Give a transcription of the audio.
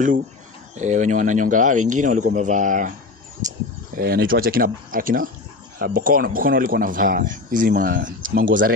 Blue. Wenye wananyonga wengine walikuwa wamevaa, naitwaje, akina Bokono walikuwa wanavaa hizi manguo za.